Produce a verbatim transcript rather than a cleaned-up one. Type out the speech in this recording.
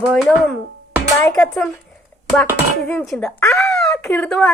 Abone olun. Like atın. Bak, sizin için de. Aa, kırdım.